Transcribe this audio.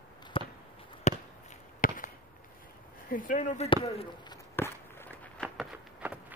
Insane or big Daniel.